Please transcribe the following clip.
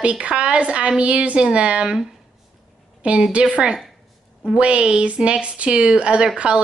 Because I'm using them in different ways next to other colors.